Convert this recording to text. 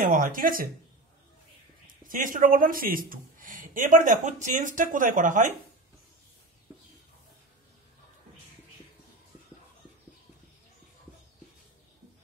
নেওয়া হয়, ঠিক আছে? CH2 double bond CH2। এবার দেখো চেঞ্জটা কোথায় করা হয়।